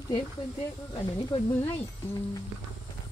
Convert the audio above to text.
ເຈັບ ເພິ່ນເຈັບ ອັນນີ້ເພິ່ນເມື່ອຍ.